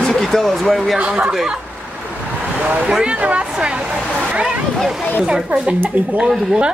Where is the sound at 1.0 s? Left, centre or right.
Centre.